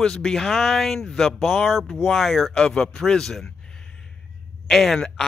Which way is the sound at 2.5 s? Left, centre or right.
Centre.